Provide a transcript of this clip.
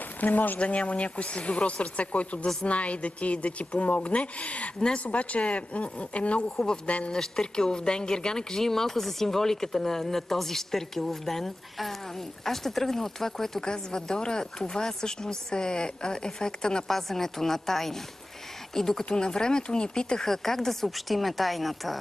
Не може да няма някой с добро сърце, който да знае и да ти помогне. Днес обаче е много хубав ден, Щъркелов ден. Гергана, кажи ми малко за символиката на този Щъркелов ден. Аз ще тръгна от това, което казва Дора. Това всъщност е ефекта на пазенето на тайна. И докато на времето ни питаха как да съобщиме тайната